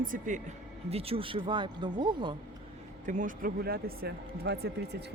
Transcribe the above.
Принципі, відчувши вайб нового, ти можеш прогулятися 20-30.